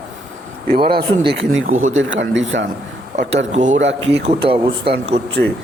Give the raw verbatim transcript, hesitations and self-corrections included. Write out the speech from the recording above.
এবার আসুন দেখে নিই গ্রহদের কন্ডিশান, অর্থাৎ গ্রহরা কে কোথায় অবস্থান করছে।